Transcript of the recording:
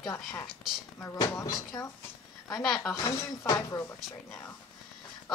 Got hacked. My Roblox account. I'm at 105 Robux right now.